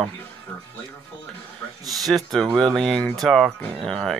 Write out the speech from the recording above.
Sister really ain't talking. Alright.